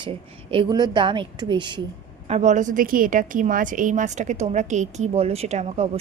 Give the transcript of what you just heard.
এগুলোর দাম একটু বেশি। আর বলো তো দেখি এটা কি মাছ? এই মাছটাকে তোমরা কে কি বলো সেটা আমাকে অবশ্যই।